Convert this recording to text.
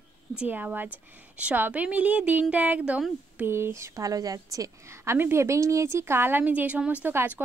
যে আওয়াজ, সবে মিলিয়ে দিনটা একদম বেশ ভালো যাচ্ছে। আমি ভেবেই নিয়েছি কাল আমি যে সমস্ত কাজ।